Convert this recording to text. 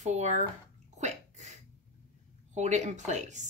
4, quick. Hold it in place.